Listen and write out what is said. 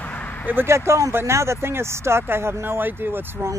It would get going, but now the thing is stuck. I have no idea what's wrong.